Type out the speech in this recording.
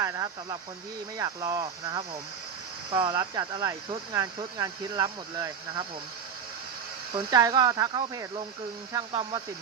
นะครับสำหรับคนที่ไม่อยากรอนะครับผม ก็รับจัดอะไหล่ชุดงานชุดงานชิ้นรับหมดเลยนะครับผม สนใจก็ทักเข้าเพจลงกลึงช่างต้อมวัดสิน